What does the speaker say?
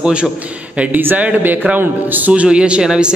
છો. Desired background શું જોઈએ છે એના વિશે.